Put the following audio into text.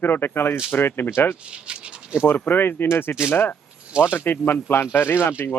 Technologies private limited. இப்போ ஒரு private யூனிவர்சிட்டியில் வாட்டர் ட்ரீட்மெண்ட் பிளான்ட்டை ரீவேம்பிங்.